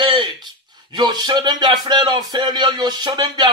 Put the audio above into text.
You shouldn't be afraid of failure. You shouldn't be